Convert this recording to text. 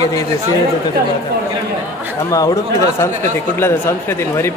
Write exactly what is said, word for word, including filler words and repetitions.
ಇದು ಸೀರೆ. ನಮ್ಮ ಉಡುಪಿದ ಸಂಸ್ಕೃತಿ, ಕುಡ್ಲದ ಸಂಸ್ಕೃತಿ. ವರಿ.